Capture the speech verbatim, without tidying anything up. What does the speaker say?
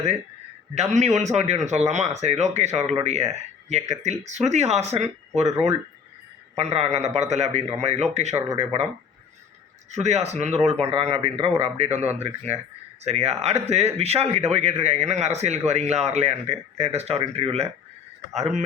அது dummy one seventy one சொல்லலாமா? சரி, லோகேஷ் அவர்களுடைய இயக்கத்தில் ஸ்ருதி ஹாசன் ஒரு ரோல் பண்ணுறாங்க அந்த படத்தில் அப்படின்ற மாதிரி, லோகேஷ் அவர்களுடைய படம், ஸ்ருதி ஹாசன் வந்து ரோல் பண்ணுறாங்க அப்படின்ற ஒரு அப்டேட் வந்து வந்திருக்குங்க. சரியா? அடுத்து விஷால் கிட்ட போய் கேட்டிருக்காங்க, என்னங்க அரசியலுக்கு வரீங்களா வரலையான்ட்டு. லேட்டஸ்ட்டாக ஒரு இன்டர்வியூவில் அருமை.